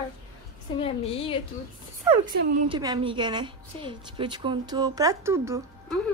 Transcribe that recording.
Você é minha amiga, tudo. Você sabe que você é muito minha amiga, né? Sim. Tipo, eu te conto pra tudo.